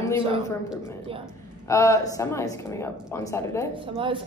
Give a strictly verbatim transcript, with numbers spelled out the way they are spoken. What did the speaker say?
Only so, room for improvement. Yeah. Uh, semis coming up on Saturday. Semis.